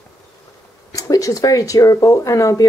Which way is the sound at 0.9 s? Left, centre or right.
Left.